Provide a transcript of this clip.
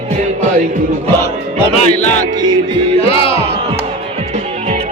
পাই গুরু ঘর বানাইলা কি দিয়া।